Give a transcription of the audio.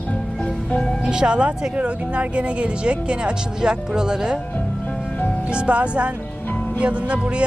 İnşallah tekrar o günler gene gelecek, gene açılacak buraları. Biz bazen Yalın'la buraya